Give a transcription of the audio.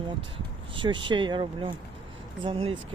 От. Що ще я роблю з англійською?